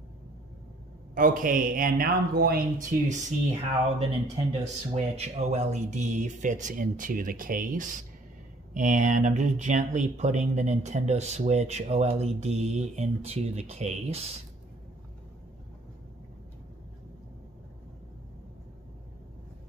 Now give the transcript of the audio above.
Okay, and now I'm going to see how the Nintendo Switch OLED fits into the case. And I'm just gently putting the Nintendo Switch OLED into the case.